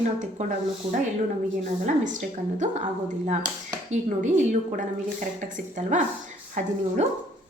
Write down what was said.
ನಾವು ತೆಕ್ಕೊಂಡಾಗಲೂ ಕೂಡ ಎಲ್ಲೂ ನಮಗೇನಾಗಲ್ಲ, ಮಿಸ್ಟೇಕ್ ಅನ್ನೋದು ಆಗೋದಿಲ್ಲ. ಈಗ ನೋಡಿ, ಇಲ್ಲೂ ಕೂಡ ನಮಗೆ ಕರೆಕ್ಟಾಗಿ ಸಿಕ್ತಲ್ವಾ? 17.